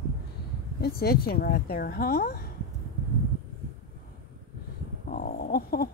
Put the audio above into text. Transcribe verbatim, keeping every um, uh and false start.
It's itching right there, huh? Oh.